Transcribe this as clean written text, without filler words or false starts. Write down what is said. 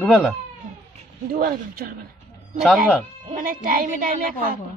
দুবেলা? দুবার কেন, চারবেলা। চারবার? মানে টাইমে টাইমে খাওয়া।